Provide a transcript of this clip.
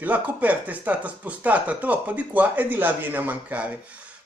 La coperta è stata spostata troppo di qua e di là viene a mancare.